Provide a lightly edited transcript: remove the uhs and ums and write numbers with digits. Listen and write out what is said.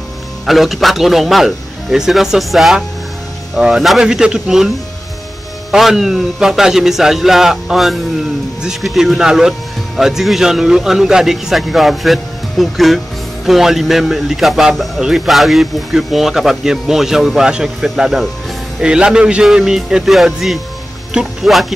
Alò ki pa twò nòmal. E se nan sans sa, n ap envite tout moun, ann pataje mesaj la, ann diskite youn a lòt, dirijan nou yo, ann nou gade kisa ki kapab fèt pou ke pon an li menm li kapab repare, pou ke pon an kapab gen bon jan reparasyon ki fèt ladan l. E lameri Jeremi entèdi tout pwa ki.